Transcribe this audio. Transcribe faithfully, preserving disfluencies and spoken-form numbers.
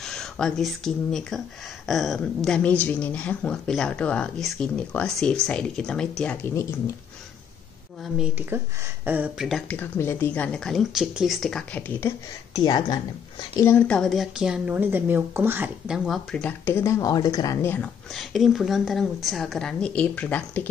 ඔයාගේ ස්කින් එක ඩැමේජ් වෙන්නේ නැහැ. හුඟක් වෙලාවට ඔයාගේ ස්කින් එක ඔයා සේෆ් සයිඩ් එකේ තමයි තියාගෙන ඉන්නේ. ඔයා මේ ටික ප්‍රොඩක්ට් එකක් මිලදී ගන්න කලින් චෙක් ලිස්ට් එකක් හැටියට තියාගන්න. ඊළඟට තව දෙයක් කියන්න ඕනේ, දැන් මේ ඔක්කොම හරි. දැන් ඔයා ප්‍රොඩක්ට් එක දැන් ඕඩර් කරන්න යනවා. ඉතින් පුළුවන් තරම් උත්සාහ කරන්න ඒ ප්‍රොඩක්ට් එකේ.